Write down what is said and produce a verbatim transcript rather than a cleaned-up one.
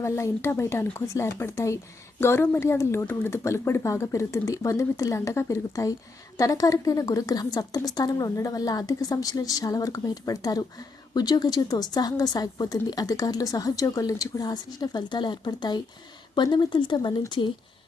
వల్ల ఇంటా బయట అనుకూలతలు ఏర్పడతాయి. గౌరవ మర్యాదలు లోటు ఉండదు. పలుకుబడి బాగా పెరుగుతుంది. బంధుమిత్రులు అండగా పెరుగుతాయి. ధనకారకుడైన గురుగ్రహం సప్తమ స్థానంలో ఉండడం వల్ల ఆర్థిక సమస్యల నుంచి చాలా వరకు బయటపడతారు. ఉద్యోగ జీవితం ఉత్సాహంగా సాగిపోతుంది. అధికారులు, సహోద్యోగుల నుంచి కూడా ఆశించిన ఫలితాలు ఏర్పడతాయి. బంధుమిత్రులతో మన్నించి.